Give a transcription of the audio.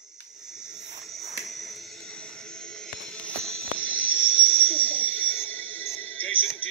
Jason.